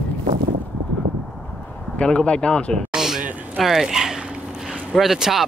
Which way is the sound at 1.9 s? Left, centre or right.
Left.